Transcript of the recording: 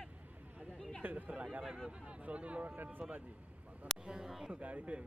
ରାଗା ରାଗି ସୋନୁ টেনସନ୍ ଆଜି ଗାଡ଼ି।